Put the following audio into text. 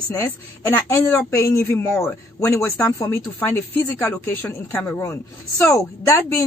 Business, and I ended up paying even more when it was time for me to find a physical location in Cameroon. So that being